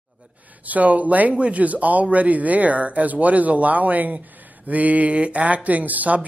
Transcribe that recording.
So language is already there as what is allowing the acting subject.